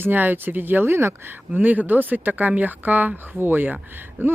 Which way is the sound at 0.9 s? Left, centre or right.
Right.